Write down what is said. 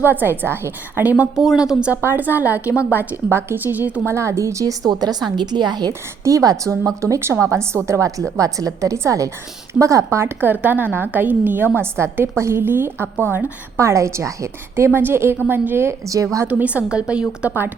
वाचायचं आहे. आणि मग पूर्ण तुमचा पाठ झाला की मग बाकीची जी तुम्हाला आधी जी स्तोत्र सांगितली आहेत ती वाचून मग तुम्ही क्षमापण स्तोत्र वाचलं तरी चालेल. बघा, पाठ करताना ना काही नियम असतात, ते पहिली आपण पाळायचे आहेत. ते म्हणजे एक म्हणजे जेव्हा तुम्ही संकल्पयुक्त पाठ